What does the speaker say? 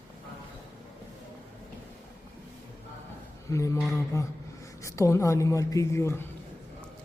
May mga pa stone animal figure.